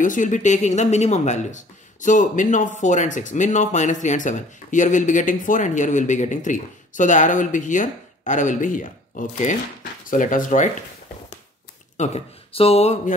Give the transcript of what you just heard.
You will be taking the minimum values. So min of 4 and 6, min of minus 3 and 7. Here we will be getting 4 and here we will be getting 3. So the arrow will be here, arrow will be here. Okay, so let us draw it. Okay, so we have